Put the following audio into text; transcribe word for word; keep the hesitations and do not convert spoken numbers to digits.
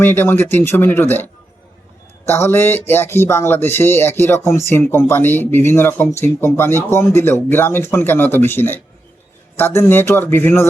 Minute এমনকি তিনশো মিনিটও দেয়। তাহলে একই বাংলাদেশে একই রকম সিম কোম্পানি, বিভিন্ন রকম সিম কোম্পানি কম দিলেও গ্রামীণ ফোন কেন এত বেশি নেয়? তাদের নেটওয়ার্ক বিভিন্ন।